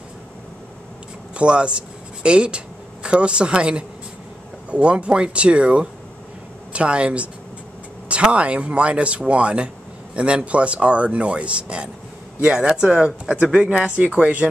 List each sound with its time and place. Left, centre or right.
1.3 s speech: centre